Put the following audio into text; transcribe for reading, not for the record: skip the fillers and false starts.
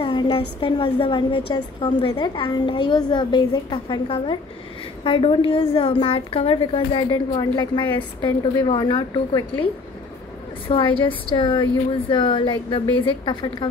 And S Pen was the one which has come with it, and I use a basic Toughened cover. I don't use a matte cover because I didn't want like my S Pen to be worn out too quickly. So I just use like the basic toughened cover.